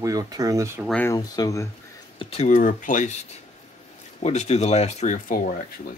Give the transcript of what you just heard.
We will turn this around so the two we replaced, we'll just do the last 3 or 4 actually.